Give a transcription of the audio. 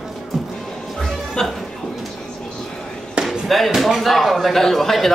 大丈夫、存在感だけ。大丈夫、入って。